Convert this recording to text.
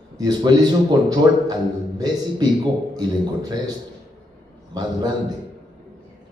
Y después le hice un control al mes y pico y le encontré esto, más grande.